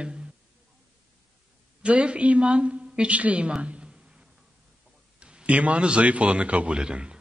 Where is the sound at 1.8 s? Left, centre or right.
Right.